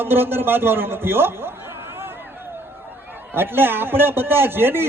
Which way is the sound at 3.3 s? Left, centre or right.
Right.